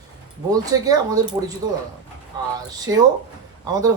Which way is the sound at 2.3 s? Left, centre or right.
Centre.